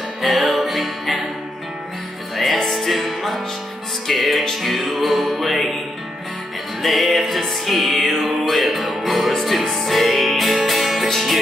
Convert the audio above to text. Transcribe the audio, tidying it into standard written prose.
A helping hand. If I asked too much, scared you away, and left us here with no words to say. But you.